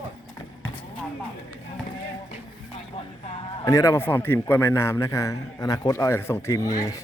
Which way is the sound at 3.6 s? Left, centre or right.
Centre.